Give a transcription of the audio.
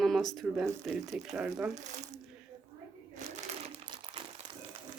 Namaz tülbentleri tekrardan.